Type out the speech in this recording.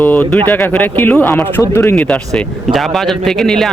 2 টাকা করে কিলো আমার 14 রিঙ্গিত আসছে, যা বাজার থেকে নিলে।